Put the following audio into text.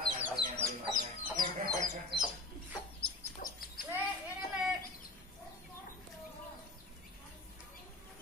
Lek, ngene, Lek.